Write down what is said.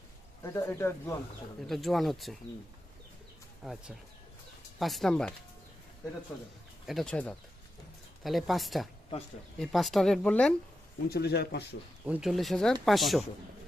এটা জোয়ান হচ্ছে। এটা জোয়ান হচ্ছে। আচ্ছা, 5 নাম্বার। এটা 6 দাঁত। এটা 6 দাঁত। তাহলে পাঁচটা। পাঁচটা। এই পাঁচটা রেট বললেন? 39,500। 39,500।